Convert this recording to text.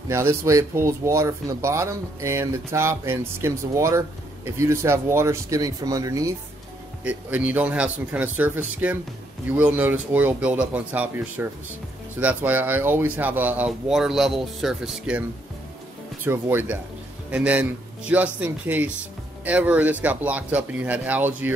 Now this way it pulls water from the bottom and the top and skims the water. If you just have water skimming from underneath and you don't have some kind of surface skim, you will notice oil build up on top of your surface. So that's why I always have a water level surface skim to avoid that. And then just in case ever this got blocked up and you had algae.